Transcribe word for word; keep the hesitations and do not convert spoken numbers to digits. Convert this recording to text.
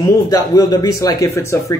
Move that wildebeest like if it's a freaking.